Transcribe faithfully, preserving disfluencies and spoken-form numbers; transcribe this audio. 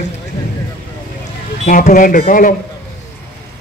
நாற்பது ஆண்டு காலம்.